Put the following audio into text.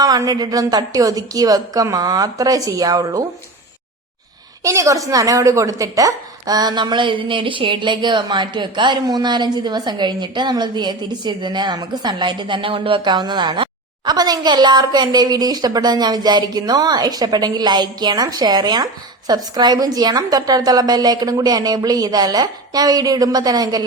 മണ്ണിട്ടിട്ടൊന്ന് തട്ടി ഒതുക്കി വെക്കുക മാത്രമേ ചെയ്യാവുള്ളൂ. ഇനി കുറച്ച് നനവോട് കൊടുത്തിട്ട് നമ്മൾ ഇതിനെ ഒരു ഷെയ്ഡിലേക്ക് മാറ്റി വെക്കുക. ഒരു 3-4-5 ദിവസം കഴിഞ്ഞിട്ട് നമ്മൾ തിരിച്ച് ഇതിനെ നമുക്ക് സൺലൈറ്റിൽ തന്നെ കൊണ്ടുവെക്കാവുന്നതാണ്. അപ്പൊ നിങ്ങൾക്ക് എല്ലാവർക്കും എന്റെ വീഡിയോ ഇഷ്ടപ്പെട്ടെന്ന് ഞാൻ വിചാരിക്കുന്നു. ഇഷ്ടപ്പെട്ടെങ്കിൽ ലൈക്ക് ചെയ്യണം, ഷെയർ ചെയ്യണം, സബ്സ്ക്രൈബും ചെയ്യണം. തൊട്ടടുത്തുള്ള ബെല്ലൈക്കണും കൂടി എനേബിൾ ചെയ്താൽ ഞാൻ വീഡിയോ ഇടുമ്പോൾ തന്നെ നിങ്ങൾക്ക്.